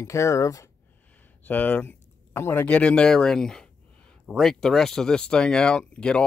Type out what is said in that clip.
Care of. So I'm going to get in there and rake the rest of this thing out, get all